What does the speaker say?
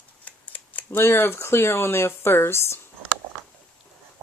Layer of clear on there first.